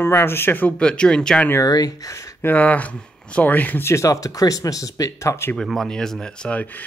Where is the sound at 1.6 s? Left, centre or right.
Left.